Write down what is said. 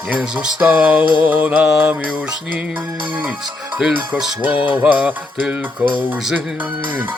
Nie zostało nam już nic, tylko słowa, tylko łzy.